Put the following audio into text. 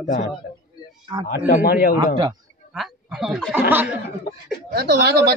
आठटा मारिया उड़ा।